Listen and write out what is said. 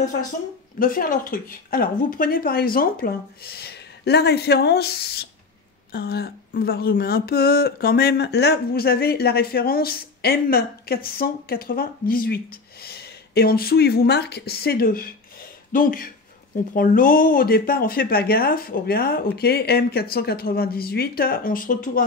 Façon de faire leur truc. Alors, vous prenez par exemple la référence, on va zoomer un peu quand même, là vous avez la référence M498 et en dessous il vous marque C2. Donc on prend l'eau, au départ on fait pas gaffe, on regarde, ok, M498, on se retrouve.